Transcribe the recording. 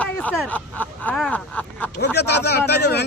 Megastar. Okay తాత, అట్టాగే.